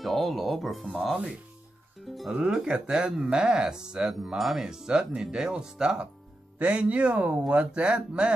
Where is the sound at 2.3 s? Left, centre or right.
Centre.